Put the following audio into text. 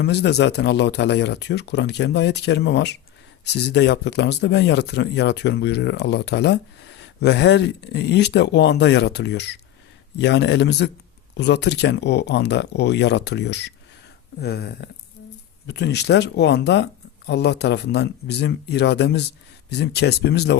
De zaten Allahu Teala yaratıyor. Kur'an-ı Kerim'de ayet-i kerime var. Sizi de yaptıklarınızı da ben yaratıyorum buyuruyor Allahu Teala. Ve her iş de o anda yaratılıyor. Yani elimizi uzatırken o anda o yaratılıyor. Bütün işler o anda Allah tarafından bizim irademiz, bizim kesbimizle.